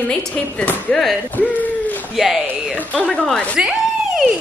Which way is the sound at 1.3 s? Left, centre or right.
Left.